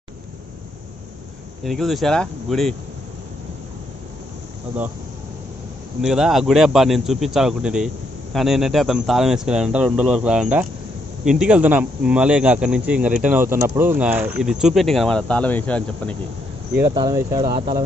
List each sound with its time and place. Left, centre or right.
1.6 s speech: centre
5.9 s speech: centre
16.9 s speech: centre